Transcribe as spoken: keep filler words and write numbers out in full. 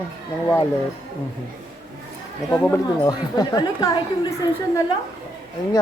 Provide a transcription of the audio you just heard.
Ng wallet. Mhm. Napapabalik din, oh. Alay, kahit yung lisensya na lang. Ayun nga.